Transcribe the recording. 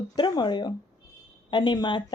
પુત્ર મળ્યો અને માતા.